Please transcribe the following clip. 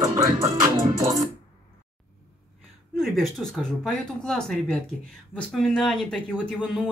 Брать потом у босса. Ну, ребят, что скажу. Поет он классно, ребятки. Воспоминания такие, вот его.